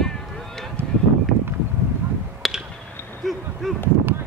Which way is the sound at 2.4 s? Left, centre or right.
Centre.